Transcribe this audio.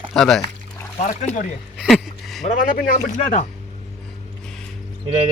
അതെ. പറക്കം ചോടിയേ. ഇവിടെ വന്നപ്പോ ഞാൻ വിട്ടില്ലാട്ടാ.